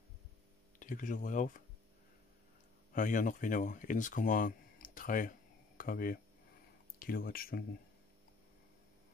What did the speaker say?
Täglicher Verlauf. Ja, hier noch weniger. 1,3 kW Kilowattstunden.